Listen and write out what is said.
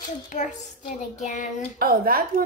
To burst it again. Oh, that one.